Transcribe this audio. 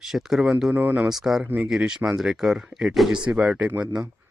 शेतकरी बंधूंनो नमस्कार. मी गिरीश मांजरेकर, ATGC बायोटेकमधनं.